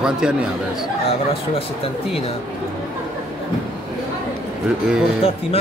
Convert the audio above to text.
Quanti anni ha adesso? Avrà sulla settantina. Portati.